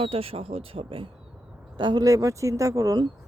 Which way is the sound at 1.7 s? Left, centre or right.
Right.